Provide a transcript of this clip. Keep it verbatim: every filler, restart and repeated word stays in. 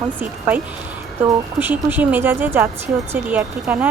Seat পাই। তো খুশি খুশি মেজাজে যাচ্ছি হচ্ছে রিয়ার ঠিকানা।